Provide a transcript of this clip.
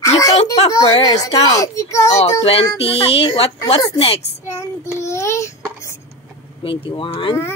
You count pa first. Count. Oh, 20. What's next? 20. 21.